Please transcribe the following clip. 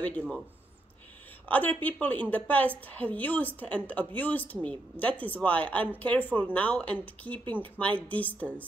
Vidimo. Other people in the past have used and abused me. That is why I'm careful now and keeping my distance.